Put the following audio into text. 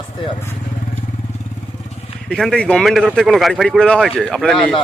আসতেই হবে। এখান থেকে গভর্নমেন্টের তরফ থেকে কোনো গাড়ি ফাড়ি করে দেওয়া হয়েছে আপনাদের নিয়ে? না।